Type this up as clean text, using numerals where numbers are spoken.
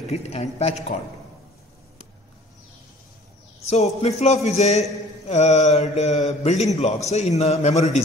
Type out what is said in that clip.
Circuit and patch cord. So flip-flop is a building blocks in memory design.